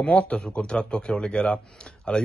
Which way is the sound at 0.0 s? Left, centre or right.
Left.